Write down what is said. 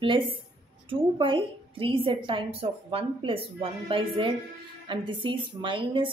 plus 2 by 3z times of 1 plus 1 by z, and this is minus